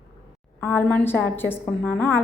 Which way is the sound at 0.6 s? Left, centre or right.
Centre.